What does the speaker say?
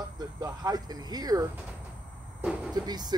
the height in here to be 6.